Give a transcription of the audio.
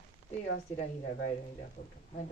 Det er også det, der hele vejen, der.